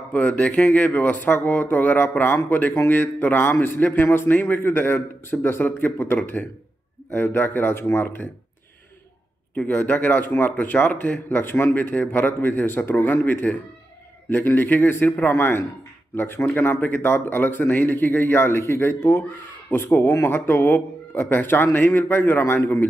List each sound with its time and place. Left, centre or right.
0.1 s speech: centre
9.7 s speech: left